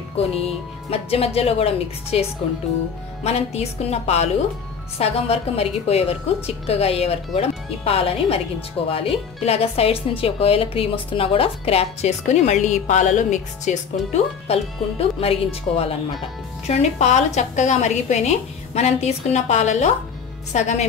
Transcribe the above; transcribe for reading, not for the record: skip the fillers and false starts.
పెట్టుకొని మధ్య మధ్యలో కూడా మిక్స్ చేసుకుంటూ మనం తీసుకున్న పాలు సగం వరకు మరిగిపోయే వరకు, చిక్కగా అయ్యే వరకు కూడా ఈ పాలని మరిగించుకోవాలి. ఇలాగ సైడ్స్ నుంచి ఒకవేళ క్రీమ్ వస్తున్నా కూడా స్క్రాప్ చేసుకుని మళ్ళీ ఈ పాలలో మిక్స్ చేసుకుంటూ కలుపుకుంటూ మరిగించుకోవాలన్నమాట. చూడండి, పాలు చక్కగా మరిగిపోయినాయి. మనం తీసుకున్న పాలలో సగమే.